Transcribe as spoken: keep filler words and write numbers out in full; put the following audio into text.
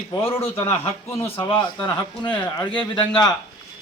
పౌరుడు తన హక్కును సవా తన హక్కును అడిగే విధంగా.